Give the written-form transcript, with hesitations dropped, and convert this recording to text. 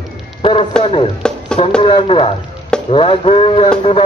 Personil 19. Lagu yang dibawa.